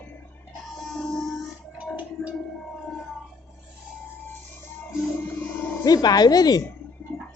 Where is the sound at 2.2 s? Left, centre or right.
Left.